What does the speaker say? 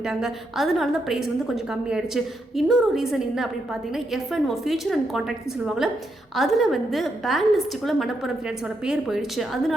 அதனால தான் ப்ரைஸ் வந்து கொஞ்சம் கம்மியாயிடுச்சு. இன்னொரு ரீசன் என்ன அப்படின்னு பார்த்தீங்கன்னா, F&O future and கான்ட்ராக்ட்னு சொல்லுவாங்களே, அதில் வந்து பேன் லிஸ்ட்டுக்குள்ளே மணப்புரம் ஃபினான்ஸோட பேர் போயிடுச்சு. அதனால.